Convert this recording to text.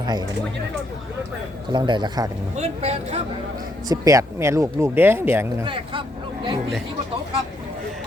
ให้กัน กำลังได้ราคากันอยู่ 18,000ครับ 18แม่ลูกลูกแดงแดงนะ แรกครับลูกแดง ลูกแดง ที่ก็โตครับ